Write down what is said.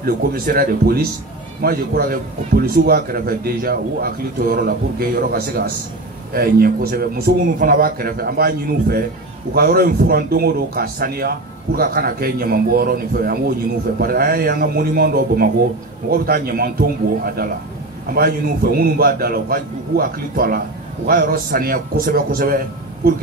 Le commissariat de police, moi je crois que polisiw b'a kɛrɛfɛ déjà, u hakili to yɔrɔ la pour que yɔrɔ ka se ka ɲɛ kosɛbɛ. Muso minnu fana b'a kɛrɛfɛ, an b'a ɲini u fɛ u ka yɔrɔ in furan don o don k'a saniya pour que a kana kɛ ɲamanbɔyɔrɔ ni fɛn. An b'o ɲini u fɛ parce que an y'a ye an ka monument dɔ Bamakɔ, mɔgɔ bɛ taa ɲamanton bon a da la. An b'a ɲini u fɛ, minnu b'a da la, u k'u hakili to a la, u ka yɔrɔ saniya kosɛbɛ kosɛbɛ.